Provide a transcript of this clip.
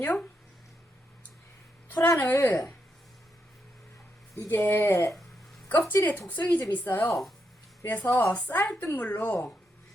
토란을 이게 껍질에 독성이 좀 있어요. 그래서 쌀뜨물로.